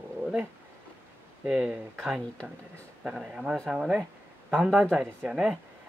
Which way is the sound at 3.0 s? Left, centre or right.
Centre.